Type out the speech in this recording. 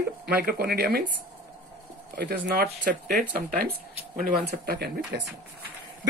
Microconidia means it is not septate, sometimes only one septa can be present.